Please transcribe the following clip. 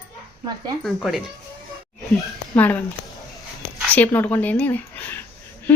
ಮತ್ತೆ. ಹ್ಞೂ, ಕೊಡಿರಿ. ಮಾಡು ಮಮ್ಮಿ, ಶೇಪ್ ನೋಡ್ಕೊಂಡೇನು ನೀನು?